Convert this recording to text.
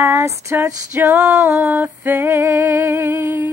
Has touched your face.